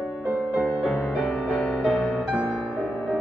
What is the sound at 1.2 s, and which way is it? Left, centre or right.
Music, centre.